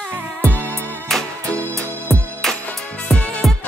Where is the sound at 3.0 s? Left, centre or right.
Centre.